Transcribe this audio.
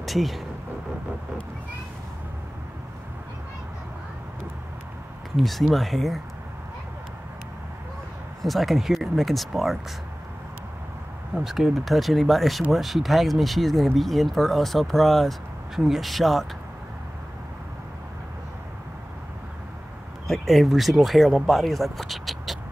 T. Can you see my hair? Yes, I can hear it making sparks. I'm scared to touch anybody. Once she tags me, she is going to be in for a surprise. She's going to get shocked. Like every single hair on my body is like.